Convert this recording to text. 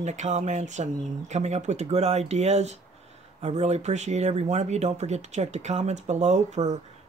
The comments and coming up with the good ideas. I really appreciate every one of you. Don't forget to check the comments below for